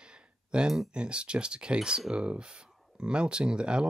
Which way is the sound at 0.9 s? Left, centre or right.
Centre.